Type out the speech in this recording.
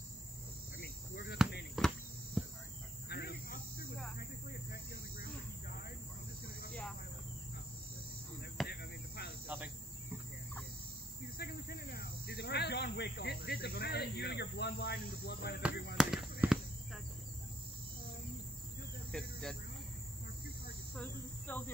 I mean, whoever the commanding. I don't know. Commanding officer was technically a techie on the ground, but he died, so I'm just gonna go after the pilot. Oh. I mean, the pilot's Helping. Yeah. He's a second lieutenant now. Did the pilot John Wick all this thing. Did the pilot Gonna end you, know? your bloodline, and the bloodline of everyone under your command. Field designator on the Hit dead. ground. Mark two targets. So this is still